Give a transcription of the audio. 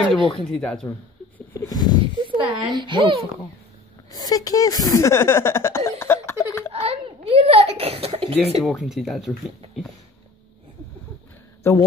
To walk into your dad's room. Ben. No, fuck off. Sick if. You look. You don't have to walk into your dad's room. The